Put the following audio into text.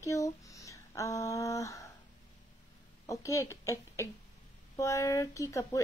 You. Okay, একবাৰ কি কাপোৰ।